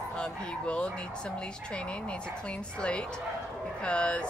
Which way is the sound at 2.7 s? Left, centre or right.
Centre.